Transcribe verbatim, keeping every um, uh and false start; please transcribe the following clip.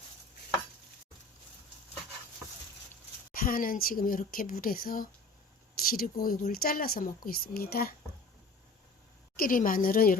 파는 지금 이렇게 물에서 기르고 이걸 잘라서 먹고 있습니다. 끼리 마늘은.